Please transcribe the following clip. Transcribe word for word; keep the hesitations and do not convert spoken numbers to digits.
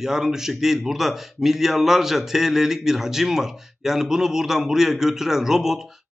Yarın düşecek değil. Burada milyarlarca T L'lik bir hacim var. Yani bunu buradan buraya götüren robot.